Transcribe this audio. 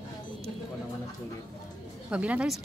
Warna-warna kulit. Bapak bilang tadi.